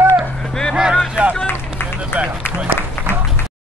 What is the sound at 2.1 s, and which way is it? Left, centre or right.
Run, right.